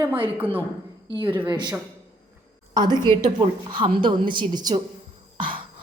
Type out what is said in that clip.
ായിരിക്കുന്നു ഈ ഒരു വേഷം. അത് കേട്ടപ്പോൾ ഹംദ ഒന്ന് ചിരിച്ചു.